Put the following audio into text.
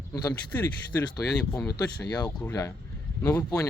Ну, там 4 чи 400, я не помню точно, я округляю. Ну, ви поняли.